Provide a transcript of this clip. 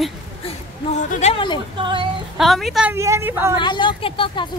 Nosotros démosle. A mí también, mi favorito. Malo que toca.